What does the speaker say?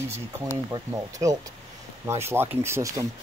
Easy, clean, brick mold tilt. Nice locking system.